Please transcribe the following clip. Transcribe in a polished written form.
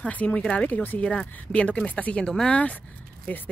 así muy grave, que yo siguiera viendo que me está siguiendo más.